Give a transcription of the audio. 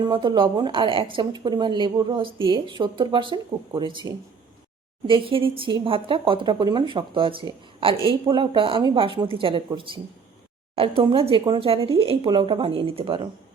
মতো লবণ আর 1 চামচ পরিমাণ লেবুর রস দিয়ে 70% কুক করেছি। দেখিয়ে দিচ্ছি ভাতটা কতটা পরিমাণ শক্ত আছে। আর এই পোলাওটা আমি বাসমতি চালের করছি, আর তোমরা যে কোনো চালেরই এই পোলাওটা বানিয়ে নিতে পারো।